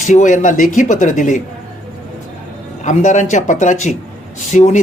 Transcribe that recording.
CO यांना लेखी पत्र दिले. आमदारांच्या पत्राची सीओनी.